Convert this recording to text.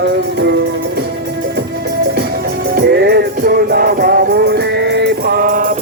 యేసు నామమునే.